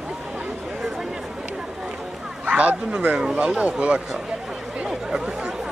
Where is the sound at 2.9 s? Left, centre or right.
Centre.